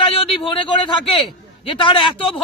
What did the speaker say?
যদি মনে করে থাকে যে তার এত।